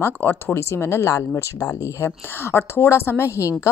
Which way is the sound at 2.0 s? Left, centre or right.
Left.